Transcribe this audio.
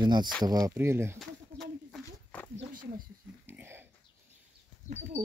12 апреля.